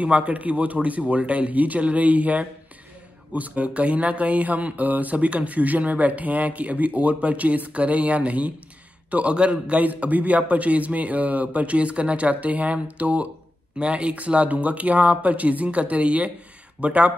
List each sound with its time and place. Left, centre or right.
0.0 s a man's voice: right
9.8 s speech: right
13.7 s speech: right